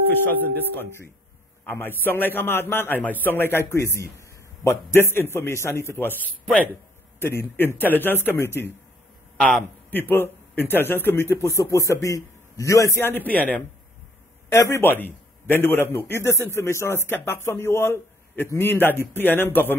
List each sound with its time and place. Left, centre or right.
0.1 s speech: left
1.7 s a man's voice: left
3.5 s a man's voice: left
9.8 s a man's voice: left
13.0 s speech: left
14.5 s a man's voice: left